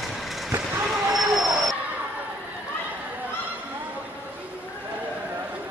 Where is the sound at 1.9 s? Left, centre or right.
Right.